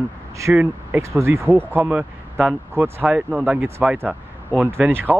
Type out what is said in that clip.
Schön explosiv hochkomme, dann kurz halten und dann geht's weiter. Und wenn ich raus